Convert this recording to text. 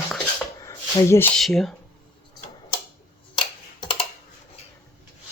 А є ще.